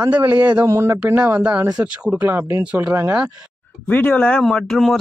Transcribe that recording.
அந்த விலையை ஏதோ முன்ன பின்ன வந்து அனுசரித்து கொடுக்கலாம் அப்படின்னு சொல்கிறாங்க. வீடியோவில் மற்றும் ஒரு.